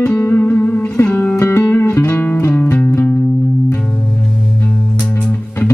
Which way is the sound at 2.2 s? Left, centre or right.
Left.